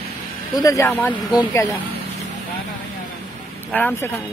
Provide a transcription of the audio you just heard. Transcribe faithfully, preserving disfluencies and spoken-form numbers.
तू उधर जा, वहां घूम के आ जा, आराम से खाना।